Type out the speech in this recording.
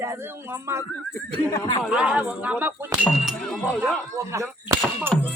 அது உங்க அம்மா, உங்க அம்மா.